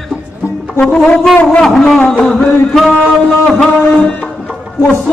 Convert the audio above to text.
واطلب الرحمن في كل خير.